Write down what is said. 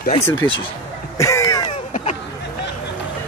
Back to the pictures.